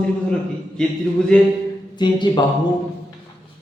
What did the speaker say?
ত্রিভুজ হলো কি, যে ত্রিভুজের তিনটি বাহু।